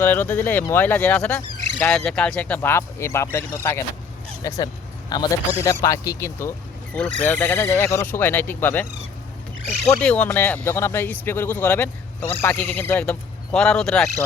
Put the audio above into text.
রোদে দিলে এই ময়লা যেটা আছে না, গায়ের যে কালচে একটা ভাব, এই ভাবটা কিন্তু থাকে না। দেখছেন আমাদের প্রতিটা পাখি কিন্তু ফুল ফ্রেশ দেখা যায়, যে এখনও শুকায় নাই ঠিকভাবে। কোটি মানে যখন আপনি স্প্রে করে গোসল করাবেন তখন পাখিকে কিন্তু একদম কড়া রোদে রাখতে হবে।